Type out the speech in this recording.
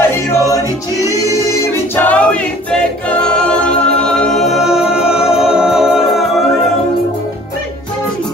Icyubahiro ni kibi cyawe iteka.